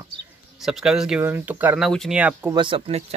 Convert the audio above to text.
Subscribers give away तो करना कुछ नहीं है आपको, बस अपने।